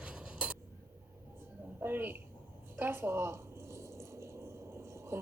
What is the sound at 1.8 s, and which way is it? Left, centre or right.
Speech, right.